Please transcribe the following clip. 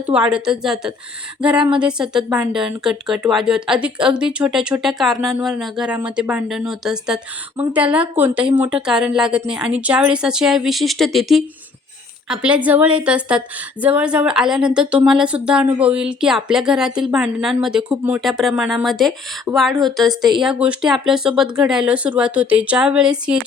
वाढतच जातात. घरामध्ये सतत भांडण, कटकट, वादविवाद, अधिक अगदी छोट्या छोट्या कारणांवरनं घरामध्ये भांडण होत असतात. मग त्याला कोणतंही मोठं कारण लागत नाही. आणि ज्यावेळेस अशा विशिष्ट तिथी आपल्या जवळ येत असतात, जवळजवळ आल्यानंतर तुम्हाला सुद्धा अनुभव येईल की आपल्या घरातील भांडणांमध्ये खूप मोठ्या प्रमाणामध्ये वाढ होत असते. या गोष्टी आपल्यासोबत घडायला सुरुवात होते. ज्यावेळेस हे.